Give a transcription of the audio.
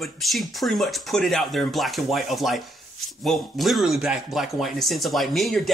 But she pretty much put it out there in black and white of like, well, literally black and white in the sense of like, me and your